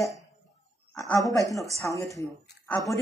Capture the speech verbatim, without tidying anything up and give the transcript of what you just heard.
Abo bai kheno saungye thuyo abo.